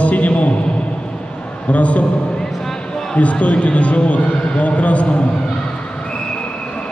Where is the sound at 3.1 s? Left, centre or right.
Left.